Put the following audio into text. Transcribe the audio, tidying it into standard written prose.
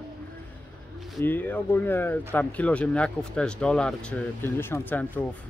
I ogólnie tam kilo ziemniaków też dolar czy 50 centów.